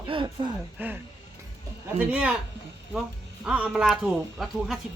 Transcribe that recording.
แล้วทีเนี้ยเนาะอ้าวอำมาลาถูกแล้วถูก50